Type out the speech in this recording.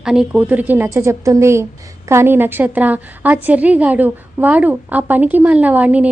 అని కూతురికి నచ్చజెప్తుంది. కానీ నక్షత్ర, ఆ చెర్రీగాడు వాడు ఆ పనికి మాలిన వాడిని.